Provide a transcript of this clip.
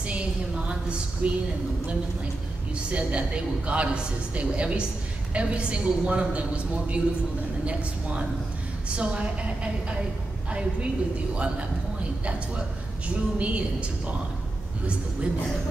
Seeing him on the screen and the women, like you said, that they were goddesses. They were every single one of them was more beautiful than the next one. So I agree with you on that point. That's what drew me into Bond, was the women.